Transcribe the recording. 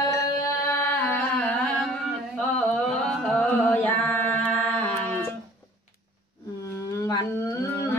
Yang. Văn.